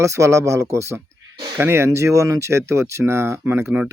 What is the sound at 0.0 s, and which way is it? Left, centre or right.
Speech, right.